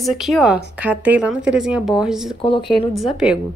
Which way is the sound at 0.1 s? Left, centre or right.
Centre.